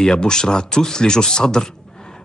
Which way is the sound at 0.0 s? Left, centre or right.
Centre.